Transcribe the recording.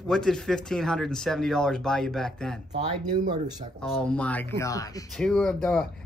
What did $1,570 buy you back then? 5 new motorcycles. Oh my gosh. 2 of the